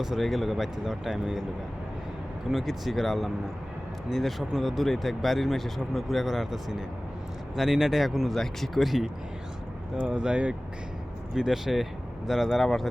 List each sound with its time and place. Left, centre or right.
0.0 s speech: centre
2.5 s speech: centre
10.1 s speech: centre
11.3 s speech: centre